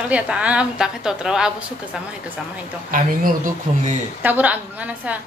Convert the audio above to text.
Liya ta ang abo ta khai totra abo su kwchama hai kwchama hai tong. Aming no rutuk khulumdi. Tabur aming mana sa.